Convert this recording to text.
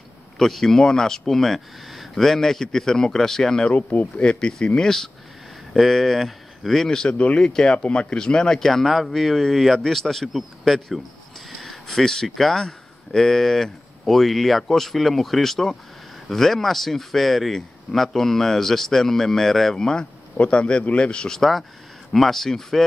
Το χειμώνα, ας πούμε, δεν έχει τη θερμοκρασία νερού που επιθυμείς, δίνεις εντολή και απομακρυσμένα και ανάβει η αντίσταση του τέτοιου. Φυσικά, ο ηλιακός, φίλε μου Χρήστο, δεν μας συμφέρει να τον ζεσταίνουμε με ρεύμα όταν δεν δουλεύει σωστά. Μας συμφέρει.